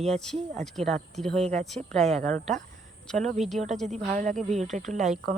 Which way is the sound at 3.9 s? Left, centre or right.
Right.